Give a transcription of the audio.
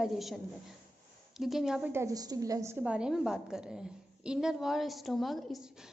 Digestion में, क्योंकि हम यहाँ पर डाइजेस्टिव ग्लैंड्स के बारे में बात कर रहे हैं। Inner wall stomach is